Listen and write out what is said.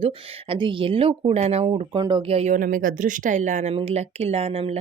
ಅದು ಎಲ್ಲೂ ಕೂಡ ನಾವು ಹುಡ್ಕೊಂಡೋಗಿ ಅಯ್ಯೋ ನಮಗೆ ಅದೃಷ್ಟ ಇಲ್ಲ, ನಮಗೆ ಲಕ್ಕಿಲ್ಲ, ನಮ್ಮ.